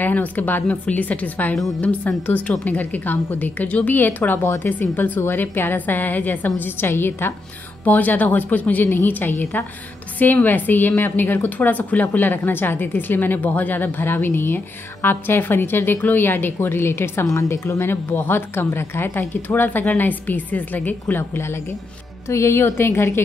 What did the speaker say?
है ना, उसके बाद मैं फुल्ली सेटिस्फाइड हूँ, एकदम संतुष्ट हूँ अपने घर के काम को देखकर। जो भी है थोड़ा बहुत है, सिंपल सोवर है, प्यारा सा है, जैसा मुझे चाहिए था, बहुत ज़्यादा होच पोच मुझे नहीं चाहिए था। तो सेम वैसे ही है, मैं अपने घर को थोड़ा सा खुला खुला रखना चाहती थी, इसलिए मैंने बहुत ज़्यादा भरा भी नहीं है। आप चाहे फर्नीचर देख लो या डेकोर रिलेटेड सामान देख लो, मैंने बहुत कम रखा है ताकि थोड़ा सा घर ना स्पेसियस लगे, खुला खुला लगे। तो यही होते हैं घर के।